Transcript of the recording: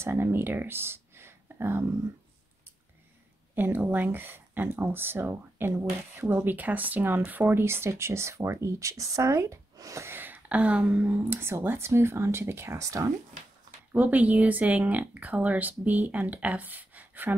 Centimeters in length and also in width. We'll be casting on 40 stitches for each side. So let's move on to the cast on. We'll be using colors B and F from